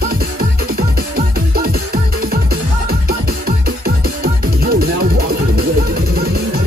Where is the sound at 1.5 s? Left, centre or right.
Right.